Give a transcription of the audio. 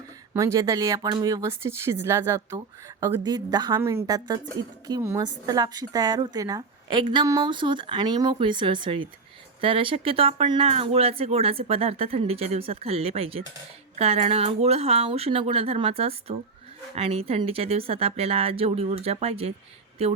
म्हणजे दलिया पण व्यवस्थित शिजला जातो. अगदी 10 मिनिटातच इतकी मस्त लापशी तयार होते ना, एकदम मऊसूद आणि मोकळी सळसळीत. तर शक्यतो आपण ना गुळाचे गोडाचे पदार्थ थंडीच्या दिवसात खाल्ले पाहिजेत, कारण गुळ हा उष्ण गुणधर्माचा असतो आणि थंडीच्या दिवसात आपल्याला जेवढी ऊर्जा पाहिजे तेवढी.